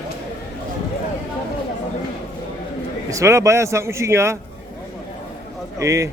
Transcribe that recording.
İsmail abi bayağı satmışsın ya. İyi.